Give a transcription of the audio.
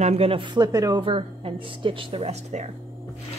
I'm going to flip it over and stitch the rest there.